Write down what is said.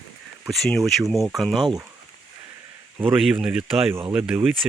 Поцінювачів мого каналу. Ворогів не вітаю, але дивіться.